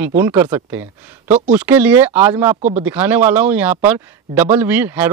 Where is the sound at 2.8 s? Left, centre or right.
Centre.